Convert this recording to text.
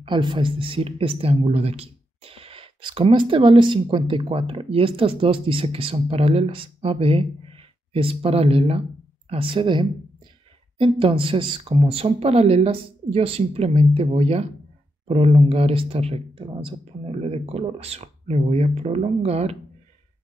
Alfa, es decir, este ángulo de aquí. Entonces, como este vale 54 y estas dos dice que son paralelas, AB es paralela a CD, entonces, como son paralelas, yo simplemente voy a prolongar esta recta. Vamos a ponerle de color azul. Le voy a prolongar.